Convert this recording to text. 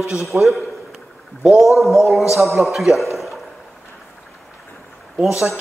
O'tkazib qo'yib, bor molini sarflab tugatdi. 18.